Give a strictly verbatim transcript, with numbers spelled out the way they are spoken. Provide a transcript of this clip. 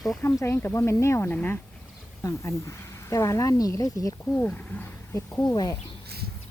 ตกค่ำใส่ก็บ่แม่นแนวนั่นนะ อันแต่ว่าร้านนี้ก็เลยสิเฮ็ดคู่ เฮ็ดคู่ไว้